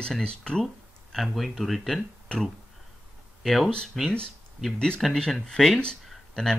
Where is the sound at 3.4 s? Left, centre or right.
Centre.